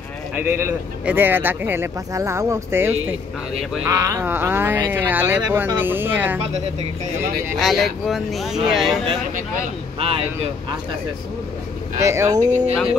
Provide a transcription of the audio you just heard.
Es de verdad que se le pasa el agua a usted, usted. Ay, Alex Bonilla. Alex Bonilla. Ay, Dios, hasta se zurra.